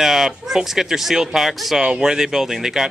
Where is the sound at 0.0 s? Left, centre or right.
Centre.